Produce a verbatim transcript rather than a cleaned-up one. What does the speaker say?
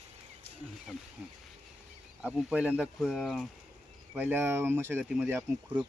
थांब, हां. आपण पहिल्यांदा खु पहिल्या मशागतीमध्ये आपण खुरप.